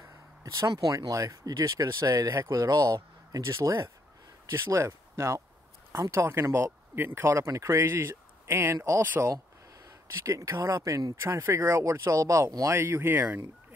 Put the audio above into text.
At some point in life, you just got to say the heck with it all and just live. Just live. Now, I'm talking about getting caught up in the crazies and also just getting caught up in trying to figure out what it's all about. Why are you here?